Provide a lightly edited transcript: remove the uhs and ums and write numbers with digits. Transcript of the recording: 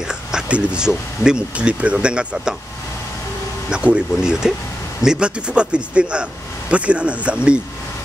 À télévision nde mokili présente nga Satan, nakorebondir te, mais bato il faut bafélicité nga parce que na Nzambe.